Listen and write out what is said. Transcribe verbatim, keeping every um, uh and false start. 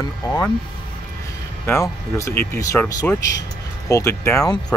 On. Now, here's the A P U startup switch. Hold it down, press